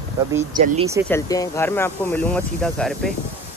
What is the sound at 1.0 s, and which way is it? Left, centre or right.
Speech, centre.